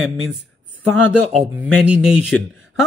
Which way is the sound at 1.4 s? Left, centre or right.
Centre.